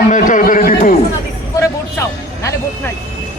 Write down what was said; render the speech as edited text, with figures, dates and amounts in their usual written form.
চৌধুরী দীপু। করে ভোট চাও, নাহলে ভোট নাই।